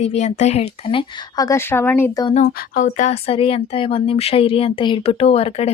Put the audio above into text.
ಅಂತ ಹೇಳ್ತಾನೆ. ಆಗ ಶ್ರವಣ್ ಇದ್ದವನು ಹೌದಾ ಸರಿ ಅಂತ ಒಂದು ನಿಮಿಷ ಇರಿ ಅಂತ ಹೇಳ್ಬಿಟ್ಟು ಹೊರ್ಗಡೆ.